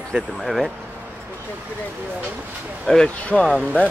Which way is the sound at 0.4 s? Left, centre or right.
Centre.